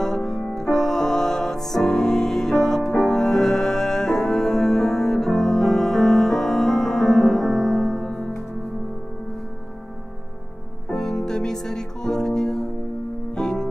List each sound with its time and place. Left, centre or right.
0.0 s music: centre
10.9 s music: centre